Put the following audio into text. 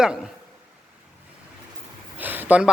อง ตอน